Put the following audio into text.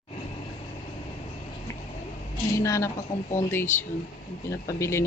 May hinanap akong foundation. Yung pinapabili.